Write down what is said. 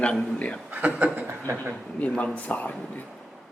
นั่งอยู่เนี่ย มีมังสาอยู่เนี่ย